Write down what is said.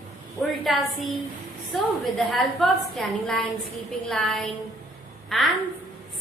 Ulta C. So with the help of standing line, sleeping line and